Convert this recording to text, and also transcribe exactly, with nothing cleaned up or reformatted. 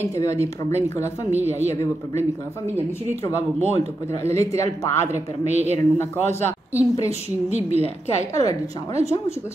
Aveva dei problemi con la famiglia, io avevo problemi con la famiglia, mi ci ritrovavo molto, le lettere al padre per me erano una cosa imprescindibile, ok? Allora diciamo, leggiamoci questo.